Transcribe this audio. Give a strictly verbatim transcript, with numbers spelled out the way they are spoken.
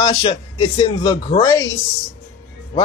It's in the grace.